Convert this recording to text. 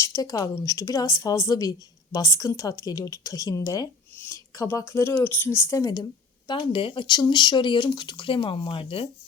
Çifte kavrulmuştu. Biraz fazla bir baskın tat geliyordu tahinde. Kabakları örtsün istemedim. Ben de açılmış şöyle yarım kutu kremam vardı.